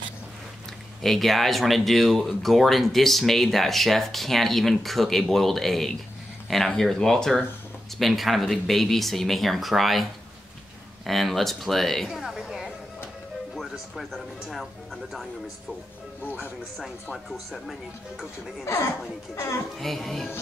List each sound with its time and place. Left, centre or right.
1.0 s speech: centre
11.1 s speech: centre
12.2 s a sound: centre
13.6 s speech: centre
17.1 s speech: centre
18.6 s speech: left
19.8 s speech: centre